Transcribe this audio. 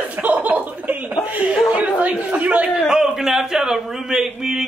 The whole thing. He was like, you were like, oh, gonna have to have a roommate meeting.